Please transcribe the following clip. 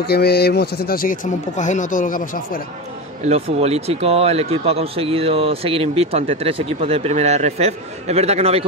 Que hemos estado centrados, sí que estamos un poco ajenos a todo lo que ha pasado afuera. En lo futbolístico, el equipo ha conseguido seguir invicto ante tres equipos de primera RFEF. Es verdad que no habéis